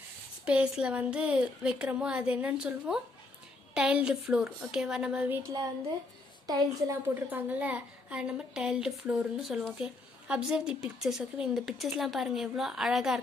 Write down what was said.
ஸ்பேஸில் வந்து வைக்கிறோமோ அது என்னன்னு சொல்லுவோம்? டைல்டு ஃப்ளோர், ஓகேவா? நம்ம வீட்டில் வந்து டைல்ஸ் எல்லாம் போட்டிருப்பாங்கல்ல, அதை நம்ம டைல்டு ஃப்ளோர்னு சொல்லுவோம். Okay, observe the pictures, ஓகேவா? இந்த பிக்சர்ஸ்லாம் பாருங்கள், எவ்வளோ அழகாக.